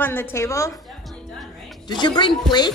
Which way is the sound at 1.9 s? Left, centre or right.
Centre.